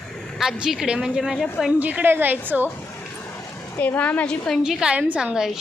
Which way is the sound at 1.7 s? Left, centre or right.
Right.